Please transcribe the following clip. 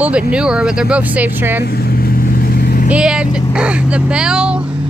Little bit newer, but they're both Safetran. And the Bell